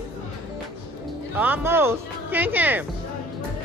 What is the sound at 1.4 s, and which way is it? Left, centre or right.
Speech, centre.